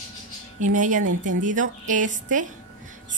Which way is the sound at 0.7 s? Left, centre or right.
Right.